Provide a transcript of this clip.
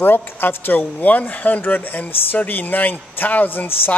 Broke after 139,000 cycles.